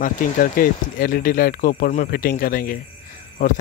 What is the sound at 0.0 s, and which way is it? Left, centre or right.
Speech, left.